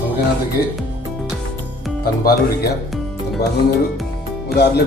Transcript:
നമുക്കിതിനകത്തേക്ക് തൻപാൽ ഒഴിക്കാം. തൻപാൽ ഒരു 1/2 ലിറ്റർ.